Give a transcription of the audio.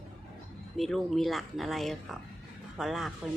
มีลูกมีหลานอะไรก็พอลากค่อย